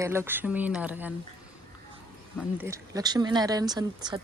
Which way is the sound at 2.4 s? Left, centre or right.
Centre.